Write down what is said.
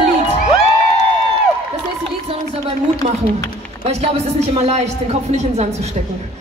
Lied. Das nächste Lied soll uns dabei Mut machen, weil ich glaube, es ist nicht immer leicht, den Kopf nicht in den Sand zu stecken.